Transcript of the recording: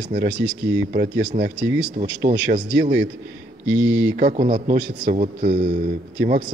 Российский протестный активист, вот что он сейчас делает и как он относится вот к тем акциям,